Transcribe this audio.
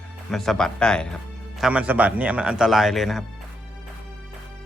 มันสะบัดได้นะครับ ถ้ามันสะบัดเนี่ยมันอันตรายเลยนะครับ